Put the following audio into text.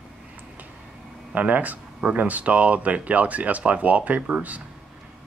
Now next, we're going to install the Galaxy S5 wallpapers.